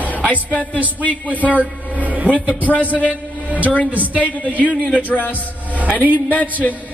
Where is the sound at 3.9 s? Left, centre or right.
Right.